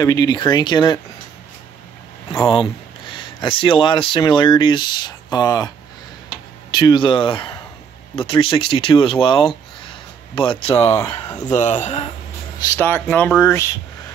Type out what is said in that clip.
Heavy duty crank in it. I see a lot of similarities to the 362 as well, but the stock numbers